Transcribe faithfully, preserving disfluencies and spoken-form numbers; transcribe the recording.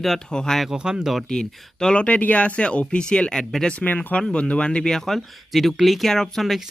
Dot সহায়ক অসম dot in. তলতে দিয়া আছে অফিচিয়েল এডভাৰটাইজমেণ্টখন। বন্ধু বান্ধৱীসকল, যিটো click here option দেখিছে।